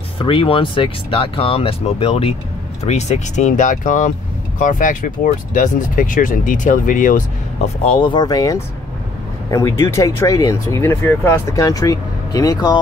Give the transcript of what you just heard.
Mobility316.com. That's mobility316.com. Carfax reports, dozens of pictures, and detailed videos of all of our vans. And we do take trade-ins, so even if you're across the country, give me a call.